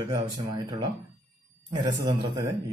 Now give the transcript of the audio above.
ആവശ്യമായിട്ടുള്ള രസതന്ത്രത്തെ.